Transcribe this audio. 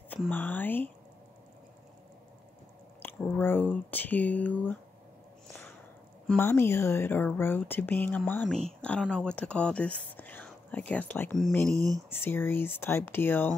My road to mommyhood or road to being a mommy. I don't know what to call this. I guess like mini series type deal.